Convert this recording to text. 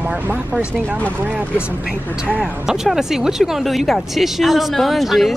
My first thing I'ma grab is some paper towels. I'm trying to see what you going to do. You got tissue, sponges.